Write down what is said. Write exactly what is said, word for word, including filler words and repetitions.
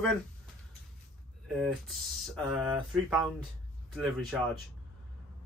It's a three pound delivery charge.